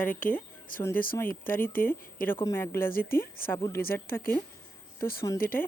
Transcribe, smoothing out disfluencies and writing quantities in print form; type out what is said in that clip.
রেখে সন্ধ্যের সময় ইফতারিতে এরকম এক গ্লাস যদি সাবুর ডেজার্ট থাকে তো সন্ধ্যেটাই।